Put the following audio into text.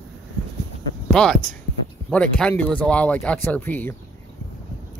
But what it can do is allow like XRP.